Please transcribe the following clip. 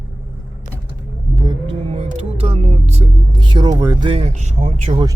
Бо думаю, тут, ну, це херова ідея, чого.